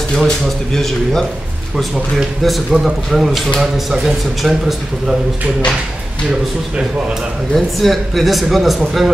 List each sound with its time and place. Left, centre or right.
1.8 s a man's voice: centre
7.5 s a man's voice: centre